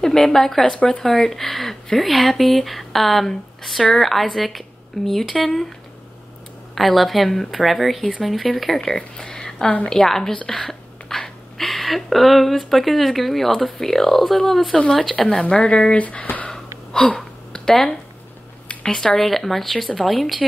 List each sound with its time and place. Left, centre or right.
0.0 s speech: centre
6.7 s speech: centre
8.8 s a sound: centre
9.8 s speech: centre
15.5 s speech: left
16.0 s speech: left
16.4 s a sound: centre
18.7 s speech: left
19.3 s speech: centre